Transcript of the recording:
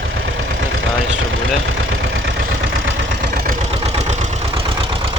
Не знаю, що буде.